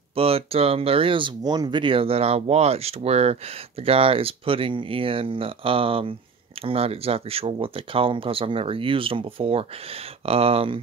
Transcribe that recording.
But there is one video that I watched where the guy is putting in, I'm not exactly sure what they call them because I've never used them before.